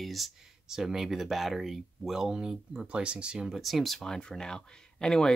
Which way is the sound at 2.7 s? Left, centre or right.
Right.